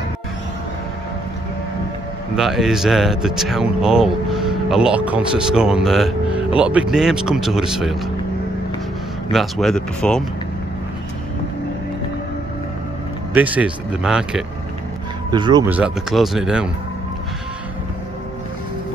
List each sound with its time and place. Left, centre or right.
2.3 s speech: centre
9.3 s speech: centre
13.3 s speech: centre
15.3 s speech: centre